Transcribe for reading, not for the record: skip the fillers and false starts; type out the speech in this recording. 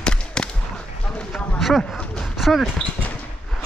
顺，顺。